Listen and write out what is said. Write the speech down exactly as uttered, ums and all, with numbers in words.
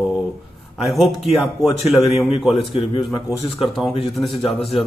I hope कि आपको अच्छी लग रही होंगी कॉलेज की रिव्यूज। मैं कोशिश करता हूं कि जितने से ज़्यादा से ज़्यादा।